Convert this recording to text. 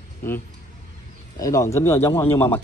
Ừ. Để đòn kính rồi giống không, nhưng mà mặt.